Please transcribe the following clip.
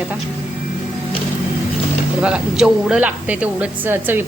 आता. तर बघा, जेवढं लागतंय तेवढंच चवी.